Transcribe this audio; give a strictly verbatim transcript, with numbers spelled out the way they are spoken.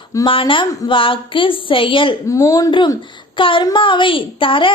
மனம், வாக்கு, செயல் மூன்றும் கர்மாவை தர.